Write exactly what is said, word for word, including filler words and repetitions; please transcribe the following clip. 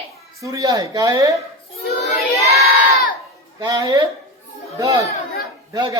सूर्य आहे. काय आहे? काय आहे? ढग. ढग.